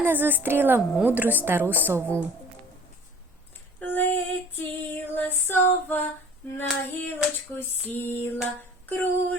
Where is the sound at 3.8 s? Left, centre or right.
Left.